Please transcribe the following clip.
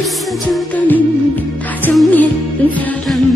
웃어주던 다정했던 사람.